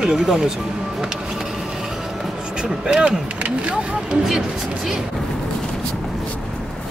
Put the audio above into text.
여기다 넣어서 그러고 수초를 빼야 하는 거야. 옮겨? 봉지에 넣지.